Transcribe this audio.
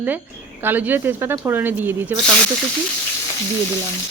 কালো জিরে তেজপাতা ফোড়নে দিয়ে দিয়েছি। এবার টমেটো কুচি দিয়ে দিলাম।